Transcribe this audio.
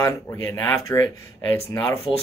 We're getting after it. It's not a full